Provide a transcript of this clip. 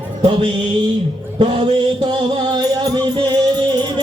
তবে তবে তোমায় আমি মেরে।